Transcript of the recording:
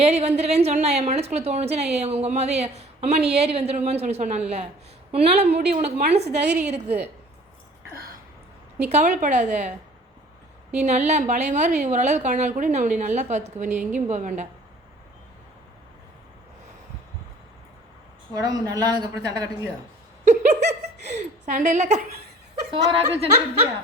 ஏறி வந்துடுவேன்னு சொன்னா என் மனசுக்குள்ளே தோணுச்சு. நான் உங்கள் அம்மாவே, அம்மா நீ ஏறி வந்துடுமான்னு சொல்லி சொன்னான்ல. உன்னால் முடியும், உனக்கு மனசு தைரியம் இருக்குது, நீ கவலைப்படாத. நீ நல்லா பழைய மாதிரி நீ ஓரளவுக்கு ஆனால் கூட நான் உன்னை நல்லா பார்த்துக்குவேன். நீ எங்கேயும் போக வேண்டாம். உடம்பு நல்லா ஆனதுக்கப்புறம் சண்டை கட்டுவியா? சண்டையெல்லாம் சோறாக்குன்னு சண்டை கட்டுவியா?